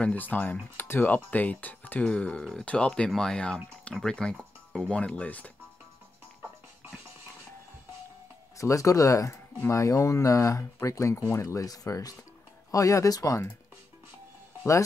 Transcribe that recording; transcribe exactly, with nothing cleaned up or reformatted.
This time to update to to update my um, Bricklink wanted list. So let's go to the, my own uh, Bricklink wanted list first. Oh yeah, this one. Last.